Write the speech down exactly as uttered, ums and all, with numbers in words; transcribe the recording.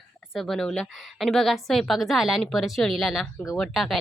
असं बनवलं. आणि बघा, स्वयंपाक झाला आणि परत शेळीला ना गवत टाकायला.